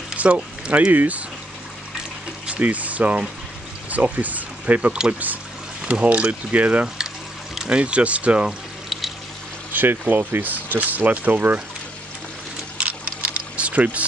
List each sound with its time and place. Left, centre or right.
0.1 s speech: right
2.4 s speech: right
6.0 s speech: right
8.8 s water: centre
9.7 s speech: right
12.7 s a sound: right